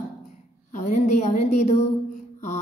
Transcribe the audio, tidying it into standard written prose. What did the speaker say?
അവനെന്ത് ചെയ്തു?